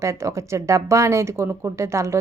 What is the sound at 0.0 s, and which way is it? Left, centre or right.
Speech, right.